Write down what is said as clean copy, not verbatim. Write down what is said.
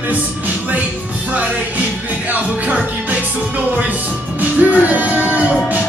This late Friday evening, Albuquerque, make some noise. Yeah!